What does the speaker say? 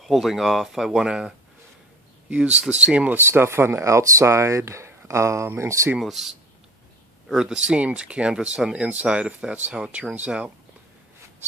Holding off. I want to use the seamless stuff on the outside and seamless, or the seamed canvas on the inside, if that's how it turns out.